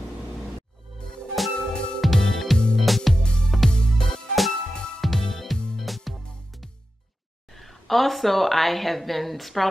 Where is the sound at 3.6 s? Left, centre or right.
Left.